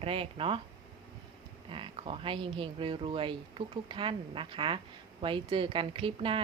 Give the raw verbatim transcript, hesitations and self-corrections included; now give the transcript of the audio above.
แรกเนาะ ขอให้เฮงๆรวยๆทุกๆท่านนะคะ ไว้เจอกันคลิปหน้า